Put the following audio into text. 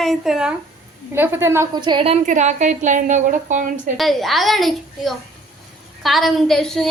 అవుతుందా, లేకపోతే నాకు చేయడానికి రాక ఇట్లా అయిందో కూడా కామెంట్స్. ఆగండి, ఇగో కారం తెస్తుంది.